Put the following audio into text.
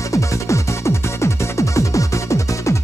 (no speech)